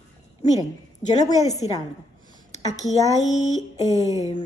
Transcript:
Miren, yo les voy a decir algo. Aquí hay...